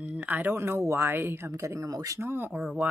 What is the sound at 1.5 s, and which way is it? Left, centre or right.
Speech, right.